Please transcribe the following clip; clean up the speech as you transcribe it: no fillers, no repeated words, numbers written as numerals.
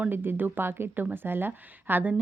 ಇದ್ದಿದ್ದು ಪಾಕೆಟ್ಟು ಮಸಾಲ ಅದನ್ನೇ.